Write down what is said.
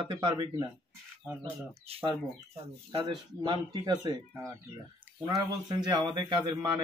পারবে কিনা? পারবো। কাজের মান ঠিক আছে? হ্যাঁ, ঠিক আছে। ওনারা বলছেন যে আমাদের কাজের মান।